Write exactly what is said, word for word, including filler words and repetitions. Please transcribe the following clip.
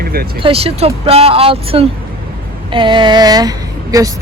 Taşı toprağı altın ee, göster.